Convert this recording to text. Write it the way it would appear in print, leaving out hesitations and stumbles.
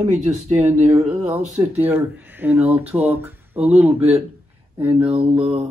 Let me just stand there. I'll sit there and I'll talk a little bit, and I'll